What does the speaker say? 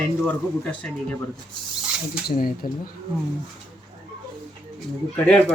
ಎಂಡ್ವರೆಗೂ ಬುಟ್ಟ ಸ್ಟೈಲ್ ಹೀಗೆ ಬರುತ್ತೆ. ಅದು ಚೆನ್ನಾಗೈತಲ್ವಾ? ಇದು ಕಡೆ.